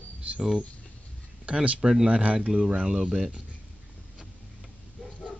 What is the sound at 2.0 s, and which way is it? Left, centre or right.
Speech, right.